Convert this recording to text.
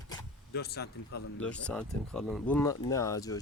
4 santim kalınlığında. 4 santim kalın. Bunlar ne ağacı hocam?